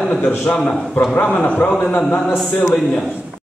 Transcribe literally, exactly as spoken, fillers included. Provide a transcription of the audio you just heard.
Державна програма направлена на населення.